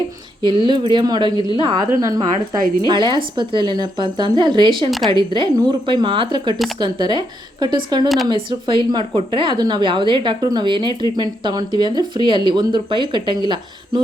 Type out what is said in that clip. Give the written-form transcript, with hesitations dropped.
ಎಲ್ಲೂ ವಿಡಿಯೋ ಮಾಡೋಂಗಿರ್ಲಿಲ್ಲ, ಆದರೂ ನಾನು ಮಾಡ್ತಾ ಇದ್ದೀನಿ. ಹಳೆ ಆಸ್ಪತ್ರೆಯಲ್ಲಿ ಏನಪ್ಪ ಅಂತಂದರೆ ಅಲ್ಲಿ ರೇಷನ್ ಕಾರ್ಡ್ ಇದ್ದರೆ 100 ರೂಪಾಯಿ ಮಾತ್ರ ಕಟ್ಟಿಸ್ಕೊಂತಾರೆ. ಕಟ್ಟಿಸ್ಕೊಂಡು ನಮ್ಮ ಹೆಸ್ರಿಗೆ ಫೈಲ್ ಮಾಡಿಕೊಟ್ರೆ ಅದು ನಾವು ಯಾವುದೇ ಡಾಕ್ಟ್ರು ನಾವು ಏನೇ ಟ್ರೀಟ್ಮೆಂಟ್ ತೊಗೊಳ್ತೀವಿ ಅಂದರೆ ಫ್ರೀ, ಅಲ್ಲಿ 1 ರೂಪಾಯಿ ಕಟ್ಟಂಗಿಲ್ಲ.